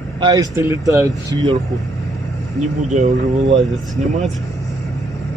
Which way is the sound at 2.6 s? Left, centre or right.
Right.